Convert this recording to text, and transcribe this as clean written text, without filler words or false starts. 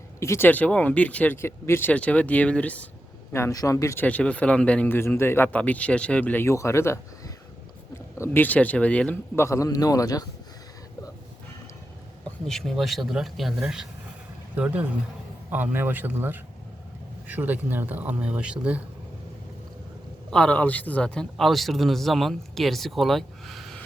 İki çerçeve ama bir çerçeve diyebiliriz. Yani şu an bir çerçeve falan benim gözümde. Hatta bir çerçeve bile yok arı da. Bir çerçeve diyelim. Bakalım ne olacak. Bakın içmeye başladılar. Geldiler. Gördünüz mü? Almaya başladılar. Şuradakiler de almaya başladı. Arı alıştı zaten. Alıştırdığınız zaman gerisi kolay.